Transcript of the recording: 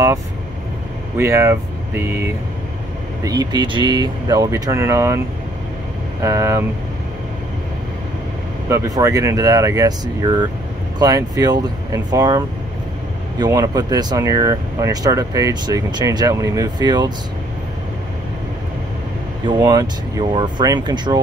Off, we have the EPG that will be turning on. But before I get into that, I guess your client field and farm, you'll want to put this on your startup page so you can change that when you move fields. You'll want your frame control.